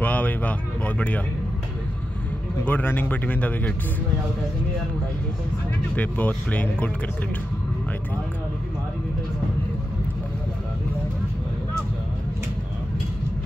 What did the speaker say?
वाह भाई वाह, बहुत बढ़िया। Good running between the wickets. They both playing good cricket, I think.